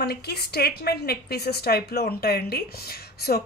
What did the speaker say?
మనకి statement neck pieces టైప్లో ఉంటాయండి. సో.